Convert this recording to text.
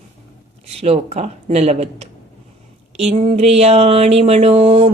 ಶ್ಲೋಕ 40. ಇಂದ್ರಿಯಾಣಿ ಮನೋ.